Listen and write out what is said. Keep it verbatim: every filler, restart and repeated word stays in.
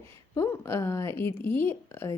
അപ്പം ഈ.